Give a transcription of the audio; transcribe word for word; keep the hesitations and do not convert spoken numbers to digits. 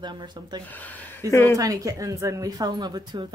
Them or something. These little tiny kittens, and we fell in love with two of them.